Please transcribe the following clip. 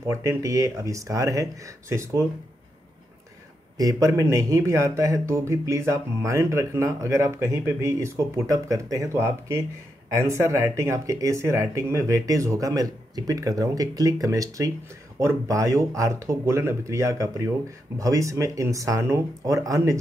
Important ये आविष्कार है। सो इसको पेपर में नहीं भी आता है तो भी प्लीज़ आप माइंड रखना, अगर आप कहीं पे भी इसको पुटअप करते हैं तो आपके आंसर राइटिंग, आपके एसे राइटिंग में वेटेज होगा। मैं रिपीट कर रहा हूँ कि क्लिक केमिस्ट्री और बायो आर्थोगोनल अभिक्रिया का प्रयोग भविष्य में इंसानों और अन्य